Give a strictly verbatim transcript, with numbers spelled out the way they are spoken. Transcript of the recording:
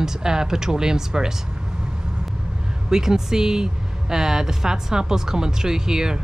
uh, petroleum spirit. We can see uh, the fat samples coming through here.